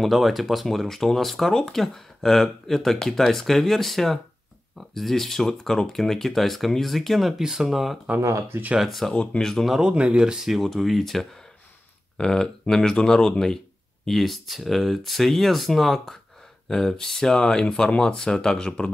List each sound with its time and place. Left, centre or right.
0.0 s speech: centre
8.2 s speech: right
8.7 s speech: centre
9.1 s speech: left
9.4 s speech: centre
9.7 s speech: centre